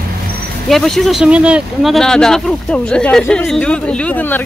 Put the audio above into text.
Я почувствовала, что мне надо фрукта уже. Да, уже просто нужна фрукта. Люди.